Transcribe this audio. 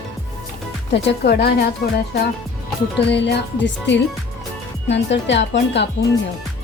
त्याच्या कडा ह्या थोड्याशा तुटलेल्या दिसतील, नंतर त्या आपण कापून घेऊ.